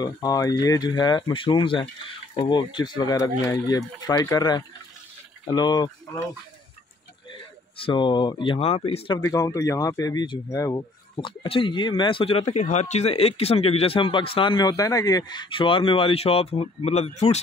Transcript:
हाँ, ये जो है मशरूम्स हैं और वो चिप्स वगैरह भी हैं, ये फ्राई कर रहा है। हेलो। सो यहाँ पे इस तरफ दिखाऊँ तो यहाँ पे भी जो है वो अच्छा, ये मैं सोच रहा था कि हर चीज़ें एक किस्म की होगी, जैसे हम पाकिस्तान में होता है ना कि शवारमे वाली शॉप, मतलब फूड।